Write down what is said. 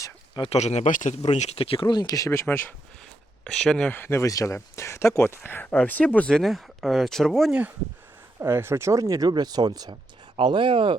Теж не бачите, брунічки такі кругленькі, ще більш-менш ще не визріли. Так от, всі бузини червоні, що чорні, люблять сонце. Але